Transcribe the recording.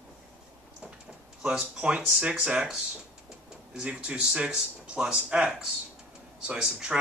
Plus 0.6x is equal to 6 plus x. So I subtract.